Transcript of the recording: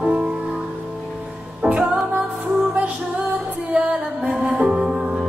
Comme un fou va jeter à la mer.